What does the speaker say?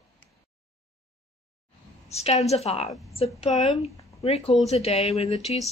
Stanza 5. The poem recalls a day when the two